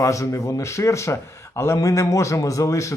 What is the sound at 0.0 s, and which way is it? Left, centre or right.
Speech, left.